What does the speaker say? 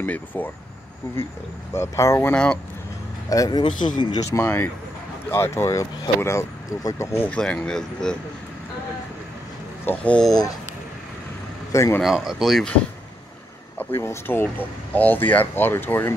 To me before. Power went out, and it was just my auditorium that went out. It was like the whole thing. The whole thing went out. I believe I was told all the auditorium.